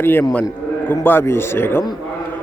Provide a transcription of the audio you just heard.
Mariamman Kumbabhishekam.